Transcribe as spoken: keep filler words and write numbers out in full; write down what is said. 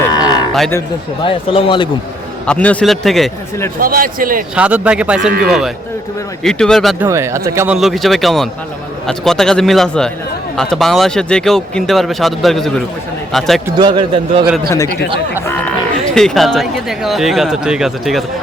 ভাইদের উদ্দেশ্যে, ভাই আসসালামু আলাইকুম, আপনিও সিলেট থেকে? সবাই ছেলে। সাদত ভাইকে পাইছেন কিভাবে? ইউটিউবের মাধ্যমে। আচ্ছা, কেমন লোক হিসেবে কেমন? আচ্ছা, কত কাজে মিল আছে? আচ্ছা, বাংলাদেশের যে কেউ কিনতে পারবে সাদত ভাইয়ের কাছে গরু। আচ্ছা, একটু দোয়া করে দেন, দোয়া করে দেন একটু। ঠিক আছে, ঠিক আছে, ঠিক আছে, ঠিক আছে।